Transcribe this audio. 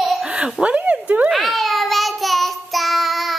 What are you doing? I am a sister.